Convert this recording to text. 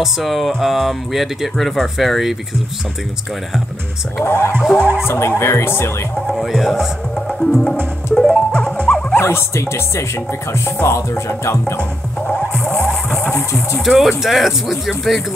Also, we had to get rid of our fairy because of something that's going to happen in a second. Oh, yeah. Something very silly. Oh, yes. Hasty decision because father's a dum-dum. Don't dance with your big